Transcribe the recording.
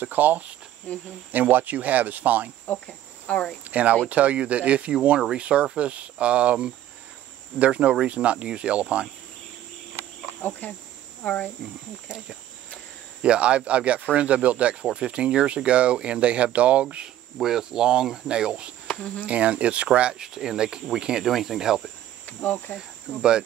The cost and what you have is fine. Okay, all right. And I would tell you that if you want to resurface, there's no reason not to use yellow pine. Okay, all right, okay. Yeah, I've got friends I built decks for 15 years ago, and they have dogs with long nails, and it's scratched, and we can't do anything to help it. Okay. But